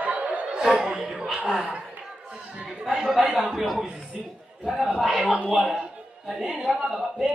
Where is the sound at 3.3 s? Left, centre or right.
Centre.